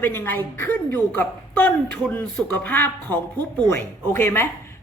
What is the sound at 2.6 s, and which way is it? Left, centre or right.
A woman's voice, left.